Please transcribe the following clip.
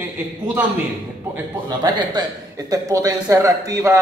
Es Q también. La verdad es que esta es potencia reactiva.